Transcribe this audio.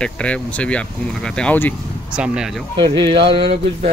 Tractor है, उनसे भी आपको मुलाकात है। आओ जी सामने आ जाओ। अरे यार मैंने कुछ।